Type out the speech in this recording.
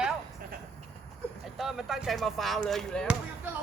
ไอ้เตอร์มันตั้งใจมาฟาวเลยอยู่แล้ว